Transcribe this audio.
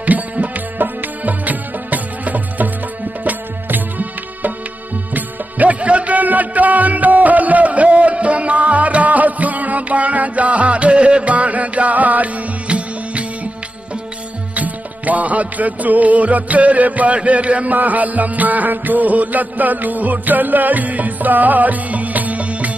एक दिन टांडोल भे तुम्हारा, सुन बणजारे बणजारी। पांच चोर तेरे बड़े रे महल में दौलत लूट लई सारी।